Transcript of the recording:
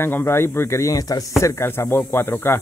Comprar ahí porque querían estar cerca del sabor 4K.